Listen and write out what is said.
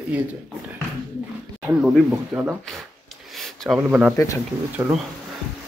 ये जैकेट है, ठंड हो रही बहुत ज़्यादा। चावल बनाते हैं छके हुए, चलो।